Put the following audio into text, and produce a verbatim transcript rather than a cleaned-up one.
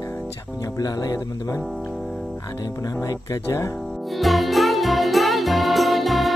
Gajah punya belalai ya teman-teman. Ada yang pernah naik gajah?